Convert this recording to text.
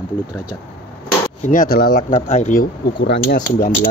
Derajat. Ini adalah laknat Aerio, ukurannya 19